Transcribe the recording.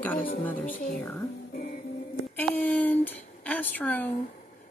Got his mother's hair. And Astro.